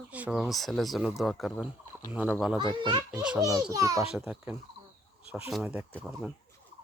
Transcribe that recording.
সবাই আমার ছেলের জন্য দোয়া করবেন। আপনারা ভালো থাকবেন ইনশাল্লাহ। যদি পাশে থাকেন সবসময় দেখতে পারবেন।